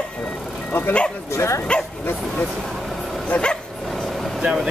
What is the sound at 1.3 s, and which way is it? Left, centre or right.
Speech, left.